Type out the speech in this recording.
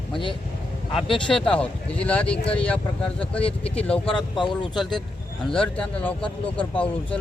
म्हणजे अपेक्षित आहोत की जिल्हाधिकारी या प्रकारचं कधी किती लवकरात पाऊल उचलतात आणि जर त्यांना लवकरात लवकर पाऊल उचल.